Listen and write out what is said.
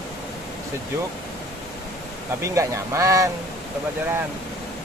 Sejuk, tapi nggak nyaman, Sobat Jalan.